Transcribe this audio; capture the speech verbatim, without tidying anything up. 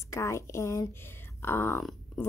Sky and um.